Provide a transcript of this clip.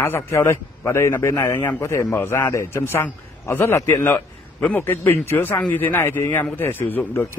Dọc theo đây. Và đây là bên này anh em có thể mở ra để châm xăng, nó rất là tiện lợi. Với một cái bình chứa xăng như thế này thì anh em có thể sử dụng được.